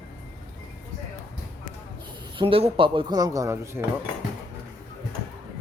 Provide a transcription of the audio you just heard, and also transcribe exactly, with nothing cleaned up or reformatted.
순대국밥 얼큰한 거 하나 주세요.